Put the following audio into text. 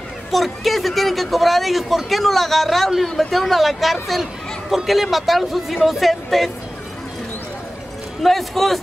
¿Por qué se tienen que cobrar ellos? ¿Por qué no la agarraron y los metieron a la cárcel? ¿Por qué le mataron a sus inocentes? No es justo.